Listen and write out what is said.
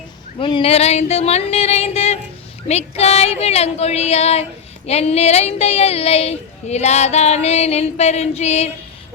முன்னிறைந்து மண் நிறைந்து மிக்காய் விளங்கொழியாய் என் நிறைந்த எல்லை இலாதானே நின் பெருஞ்சீர்.